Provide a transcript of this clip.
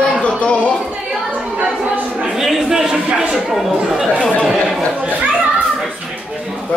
До того. Я не знаю, що тебе.